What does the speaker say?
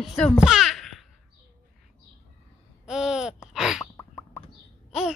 Zum.